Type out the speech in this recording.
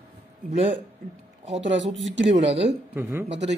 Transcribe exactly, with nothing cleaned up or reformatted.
Bular xotirasi o'ttiz ikkilik bo'ladi. Batareya.